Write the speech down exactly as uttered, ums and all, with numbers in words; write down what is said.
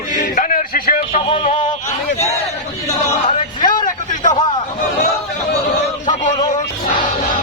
ধানের শীষে সফল হোক। তারেক জিয়ার একত্রিশ দফা সফল হোক।